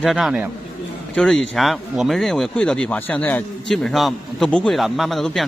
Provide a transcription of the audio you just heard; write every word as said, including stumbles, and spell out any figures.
车站里，就是以前我们认为贵的地方，现在基本上都不贵了，慢慢的都变。